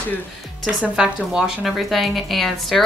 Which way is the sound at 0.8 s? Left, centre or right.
Centre.